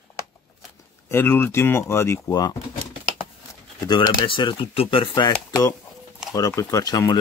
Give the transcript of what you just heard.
E l'ultimo va di qua. E dovrebbe essere tutto perfetto. Ora poi facciamo le